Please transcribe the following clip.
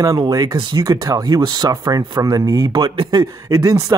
On the leg, because you could tell he was suffering from the knee, but it didn't stop.